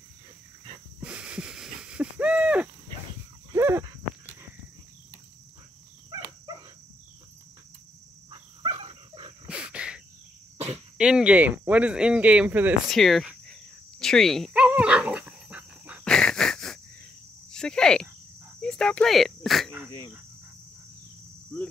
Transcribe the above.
In game. What is in game for this here tree? It's like, hey, you stop playing. In game.